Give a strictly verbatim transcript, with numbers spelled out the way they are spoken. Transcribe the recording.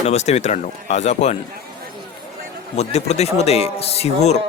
नमस्ते मित्रांनो, आज आपण मध्य प्रदेशमध्ये सिहोर.